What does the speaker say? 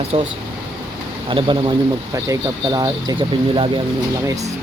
Gastos. Ano ba naman yung magpa-check up, check upin nyo lagi ang inyong langis.